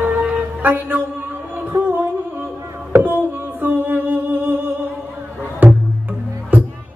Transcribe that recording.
ไอ้หนุ่ม พุ่ง มุ่งสู่